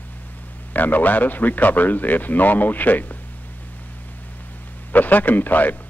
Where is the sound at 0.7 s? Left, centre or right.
Left.